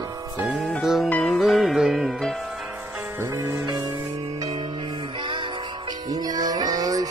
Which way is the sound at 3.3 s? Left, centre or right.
Right.